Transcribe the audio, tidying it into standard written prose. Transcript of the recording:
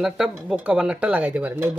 বোক্কা বার্নারটা লাগাইতে পারেন। এই।